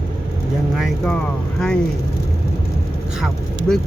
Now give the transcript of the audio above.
ยังไงก็ให้ ขับด้วย